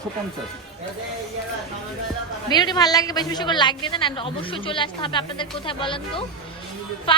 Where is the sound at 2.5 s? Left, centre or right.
Centre.